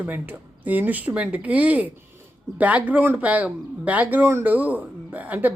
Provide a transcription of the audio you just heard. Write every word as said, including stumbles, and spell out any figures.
ఈ ఇన్స్ట్రుమెంట్కి background background అంటే.